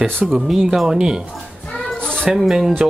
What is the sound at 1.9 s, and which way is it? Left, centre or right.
Cat, centre.